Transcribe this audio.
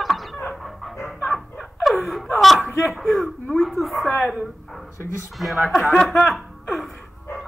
Ok, muito sério. Cheio de espinha na cara.